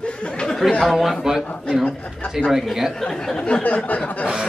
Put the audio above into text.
Pretty common one, but, you know, take what I can get.